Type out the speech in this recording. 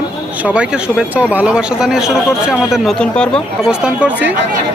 সবাইকে শুভেচ্ছা ও ভালোবাসা জানিয়ে শুরু করছি আমাদের নতুন পর্ব। অবস্থান করছি।